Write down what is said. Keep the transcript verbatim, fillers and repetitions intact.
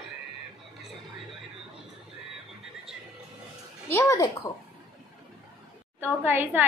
ये वो देखो। तो गाइस।